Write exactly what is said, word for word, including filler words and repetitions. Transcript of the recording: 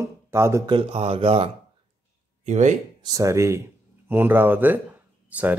தாதுக்கள் ஆகா. இவை சரி. மூன்றாவது சரி.